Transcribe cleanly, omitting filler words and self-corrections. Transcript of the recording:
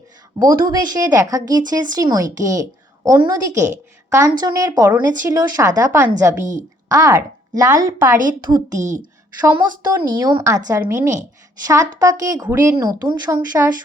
বধূ বেশে দেখা গিয়েছে শ্রীময়ীকে। অন্যদিকে কাঞ্চনের পরনে ছিল সাদা পাঞ্জাবি আর লাল পাড়ের ধুতি। সমস্ত নিয়ম আচার মেনে সাত পাকে ঘুরে নতুন সংসার।